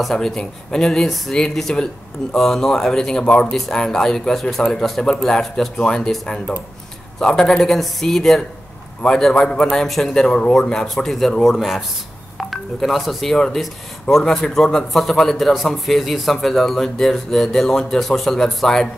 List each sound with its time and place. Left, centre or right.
0.0 s a man's voice: centre
7.2 s a man's voice: centre